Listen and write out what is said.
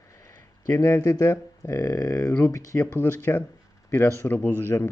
Genelde de Rubik yapılırken biraz sonra bozacağım.